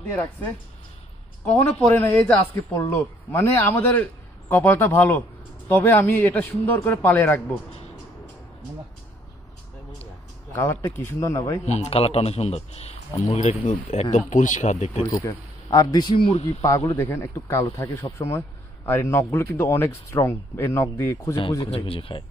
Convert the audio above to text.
দিয়ে রাখছে, কখনো পরে না, এই যে আজকে পড়লো, মানে আমাদের কপালটা ভালো। তবে আমি এটা সুন্দর করে পালিয়ে রাখবো। কালারটা কি সুন্দর না ভাই? কালারটা অনেক সুন্দর। আর মুরগিটা কিন্তু একদম পরিষ্কার দেখতে খুব। আর দেশি মুরগি পা গুলো দেখেন একটু কালো থাকে সবসময়, আর এই নখগুলো কিন্তু অনেক স্ট্রং, এই নখ দিয়ে খুঁজে খুঁজে খায়।